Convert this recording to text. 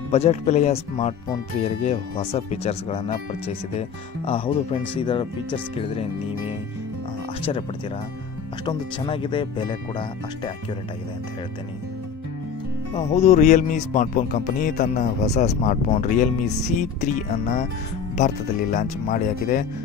Budget ಬೆಲೆಯ smartphone ಪ್ರಿಯರಿಗೆ ಹೊಸ ಫೀಚರ್ಸ್ಗಳನ್ನು ಪರಿಚಯಿಸಿದೆ. ಹೌದು ಫ್ರೆಂಡ್ಸ್, ಇದರ ಫೀಚರ್ಸ್ ಕೇಳಿದರೆ ನೀವೇ ಆಶ್ಚರ್ಯ ಪಡ್ತೀರಾ, ಅಷ್ಟೊಂದು ಚೆನ್ನಾಗಿದೆ, ಬೆಲೆ ಕೂಡ ಅಷ್ಟೇ ಅಕ್ಯುರೇಟ್ ಆಗಿದೆ ಅಂತ ಹೇಳ್ತೇನೆ. ಹೌದು, Realme smartphone company ತನ್ನ ಹೊಸ ಸ್ಮಾರ್ಟ್ಫೋನ್ ರಿಯಲ್ಮಿ C3 ಅನ್ನು ಭಾರತದಲ್ಲಿ ಲಾಂಚ್ ಮಾಡಿ ಹಾಕಿದೆ.